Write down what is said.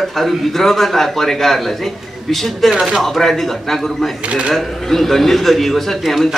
थारू विद्रोहमा परेकाहरूलाई चाहिँ विशुद्ध एउटा चाहिँ आपराधिक घटनाको रूपमा हेरेर जुन दण्डित गरिएको छ त्यहाँ पनि।